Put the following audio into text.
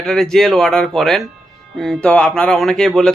Battery gel order করেন। তো আপনারা অনেকেই বলে।